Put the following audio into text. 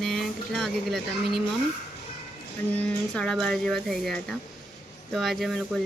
અને કેટલા વાગે ગયેલા હતા? મિનિમમ 12:30 જેવા થઈ ગયા હતા. તો આજે અમે લોકો.